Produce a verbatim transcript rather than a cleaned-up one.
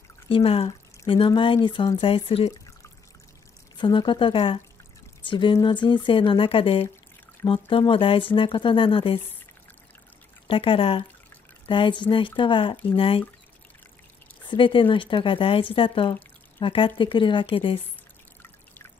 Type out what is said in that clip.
今目の前に存在する。そのことが自分の人生の中で最も大事なことなのです。だから大事な人はいない。すべての人が大事だと分かってくるわけです。